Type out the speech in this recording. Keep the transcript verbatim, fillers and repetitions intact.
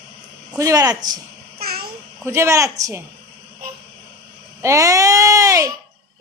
খুঁজে বেড়াচ্ছে, খুঁজে বেড়াচ্ছে। এই।